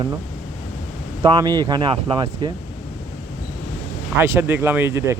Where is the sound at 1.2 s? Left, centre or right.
Centre.